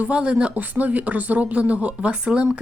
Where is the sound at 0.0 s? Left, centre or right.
Right.